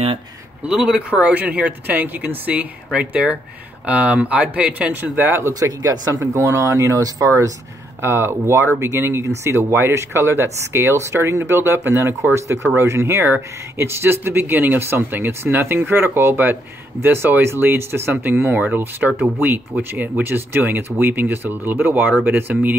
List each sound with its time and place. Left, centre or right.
0.7 s speech: centre; by 5.4 s right
5.5 s speech: right
8.0 s speech: right
18.1 s speech: right